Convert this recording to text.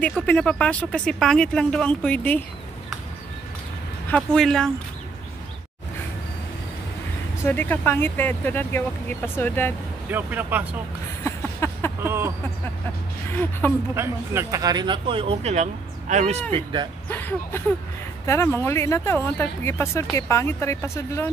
Hindi ko pinapapasok kasi pangit lang daw ang pwede. Halfway lang. So di ka pangit eh, ito na kaya wag gipasudad. Di ako pinapasok. Oo. Ay, Hambog man. Nagtaka rin ako eh. Okay lang. I respect that. Tara, manguli na ta. Unta gipasod kay pangit ray pasudlon.